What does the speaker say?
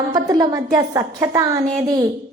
దంపతుల మధ్య సఖ్యత అనేది.